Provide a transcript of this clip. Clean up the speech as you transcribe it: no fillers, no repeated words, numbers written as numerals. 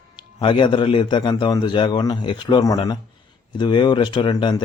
ಹಾಗೆ ಅದರಲ್ಲಿ ಇರ್ತಕ್ಕಂಥ ಒಂದು ಜಾಗವನ್ನು ಎಕ್ಸ್ಪ್ಲೋರ್ ಮಾಡೋಣ. ಇದು ವೇವ್ ರೆಸ್ಟೋರೆಂಟ್ ಅಂತ.